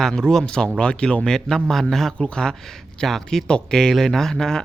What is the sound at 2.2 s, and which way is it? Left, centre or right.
Speech, centre.